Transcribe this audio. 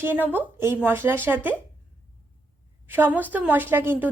নেবো এই মশলার সাথে। সমস্ত মশলা কিন্তু।